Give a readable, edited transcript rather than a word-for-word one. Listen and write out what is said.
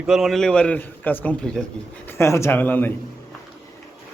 Call মানে বাড়ির কাজ কমপ্লিট আর কি, আর ঝামেলা নেই।